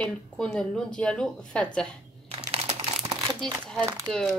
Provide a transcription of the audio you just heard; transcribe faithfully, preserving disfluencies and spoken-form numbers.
يكون اللون ديالو فاتح. خديت هاد.